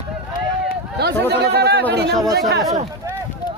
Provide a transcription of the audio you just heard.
चलो चलो चलो चलो, शाबाश शाबाश।